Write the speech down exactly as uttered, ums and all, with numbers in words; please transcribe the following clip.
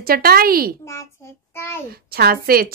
चटाई, छा से।